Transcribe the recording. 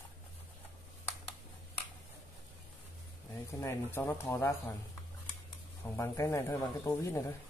Đấy, cái này mình cho nó thò ra khoảng bằng cái này thôi, bằng cái tô vít này thôi.